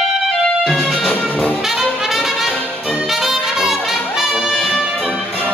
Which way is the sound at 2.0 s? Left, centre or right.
Centre.